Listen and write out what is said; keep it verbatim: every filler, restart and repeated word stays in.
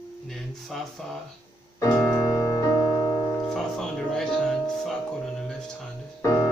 Then fa fa, fa fa on the right hand, fa chord on the left hand.